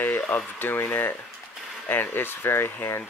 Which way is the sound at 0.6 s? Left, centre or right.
Left.